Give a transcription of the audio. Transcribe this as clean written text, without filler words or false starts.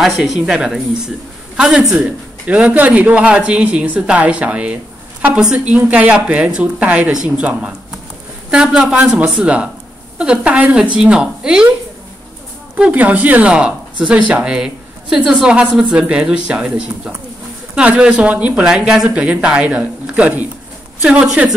显性代表的意思，它是指有个个体，如果它的基因型是大 A 小 a，它不是应该要表现出大 A 的性状吗？但它不知道发生什么事了，那个大 A 那个基因哦，不表现了，只剩小 a，所以这时候它是不是只能表现出小 a 的性状？那就会说，你本来应该是表现大 A 的个体，最后却只